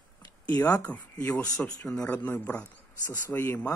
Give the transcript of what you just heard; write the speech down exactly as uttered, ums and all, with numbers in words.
Иаков, его собственный родной брат, со своей мамой.